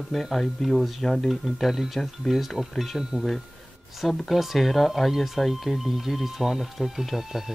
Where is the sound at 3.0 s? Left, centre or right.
Centre.